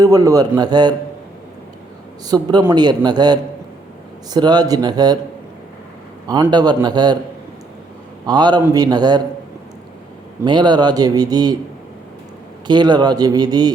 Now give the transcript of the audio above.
Thiruvalluvar Nagar, Subramaniar Nagar, Siraj Nagar, Andavar Nagar, RMV Nagar, Melaraja Veedhi, Keezharaja Veedhi.